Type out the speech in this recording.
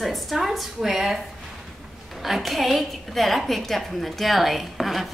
So it starts with a cake that I picked up from the deli. I don't know if